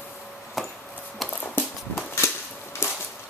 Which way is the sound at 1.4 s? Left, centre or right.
Left.